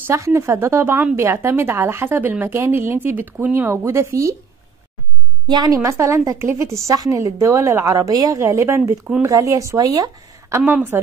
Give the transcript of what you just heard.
الشحن فده طبعا بيعتمد على حسب المكان اللي انتي بتكوني موجودة فيه. يعني مثلا تكلفة الشحن للدول العربية غالبا بتكون غالية شوية، اما مصاريف.